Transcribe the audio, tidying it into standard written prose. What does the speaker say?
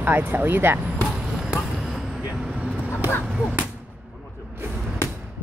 I tell you that.